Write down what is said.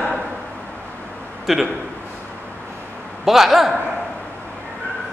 Tu dia. Beratlah.